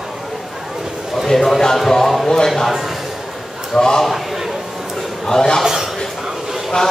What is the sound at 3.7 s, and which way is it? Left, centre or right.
Speech, centre.